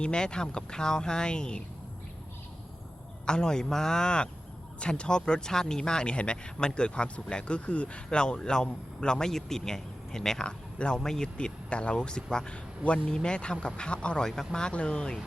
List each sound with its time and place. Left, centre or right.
0.0 s speech: centre
3.2 s speech: centre